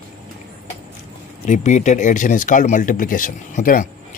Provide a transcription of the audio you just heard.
Repeated addition is called multiplication. ఓకేనా?